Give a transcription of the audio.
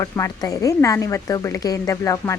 ಮಾಡ್ತಾಯಿರಿ. ನಾನಿವತ್ತು ಬೆಳಗ್ಗೆಯಿಂದ ವ್ಲಾಗ್.